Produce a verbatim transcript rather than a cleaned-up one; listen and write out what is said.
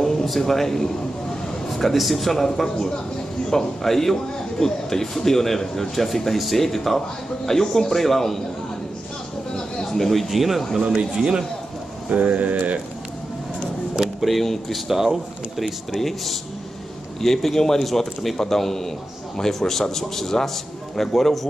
Você vai ficar decepcionado com a cor. Bom, aí eu, puta, aí fudeu, né, velho? Eu tinha feito a receita e tal. Aí eu comprei lá um, uns melanoidina, melanoidina, é, comprei um cristal, um três três, e aí peguei um marisota também para dar um, uma reforçada se eu precisasse. Agora eu vou